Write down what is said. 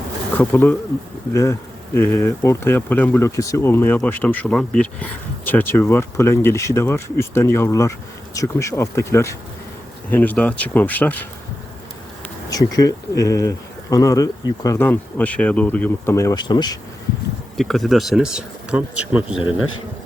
Kapalı ve ortaya polen blokesi olmaya başlamış olan bir çerçeve var. Polen gelişi de var. Üstten yavrular çıkmış. Alttakiler henüz daha çıkmamışlar. Çünkü ana arı yukarıdan aşağıya doğru yumurtlamaya başlamış. Dikkat ederseniz tam çıkmak üzereler.